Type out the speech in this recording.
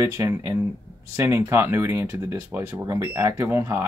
And sending continuity into the display. So we're going to be active on high.